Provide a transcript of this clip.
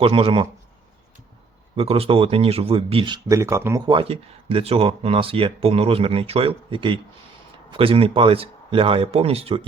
Також можемо використовувати ніж в більш делікатному хваті. Для цього у нас є повнорозмірний чойл, який вказівний палець лягає повністю.